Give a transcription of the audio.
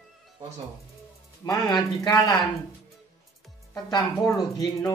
Poso. Mangan dikalan 40 dino.